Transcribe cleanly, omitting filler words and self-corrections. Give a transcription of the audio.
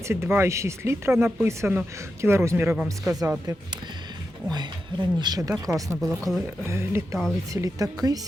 2,6 літра написано. Хотіла розміри вам сказати. Ой, раніше, да, класно було, коли літали ці літаки.